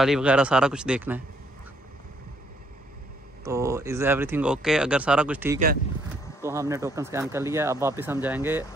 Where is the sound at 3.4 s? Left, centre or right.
Centre.